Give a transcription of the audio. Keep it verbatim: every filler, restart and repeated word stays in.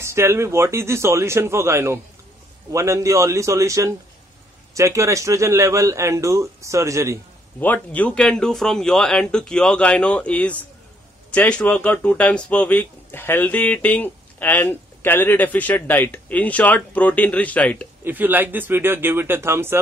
Tell me, what is the solution for gyno? One and the only solution, check your estrogen level and do surgery. What you can do from your end to cure gyno is chest workout two times per week, healthy eating and calorie deficient diet. In short, protein rich diet. If you like this video, give it a thumbs up.